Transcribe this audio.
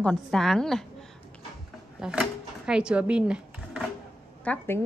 Còn sáng này. Đây, khay chứa pin này. Các tính.